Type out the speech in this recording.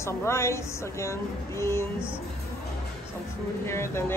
Some rice, again, beans, some food here. Then they